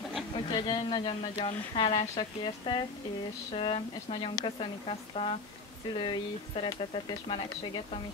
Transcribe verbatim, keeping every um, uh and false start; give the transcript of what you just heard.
Úgyhogy nagyon-nagyon hálásak érte, és, és nagyon köszönik azt a szülői szeretetet és melegséget, amit.